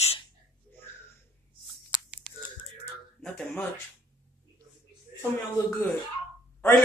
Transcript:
Nothing much. Tell me I look good. Right.